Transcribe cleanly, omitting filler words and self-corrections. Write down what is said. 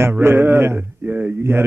Right. Yeah, you got.